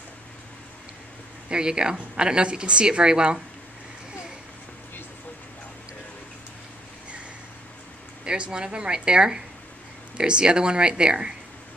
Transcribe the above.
There you go. I don't know if you can see it very well. There's one of them right there. There's the other one right there.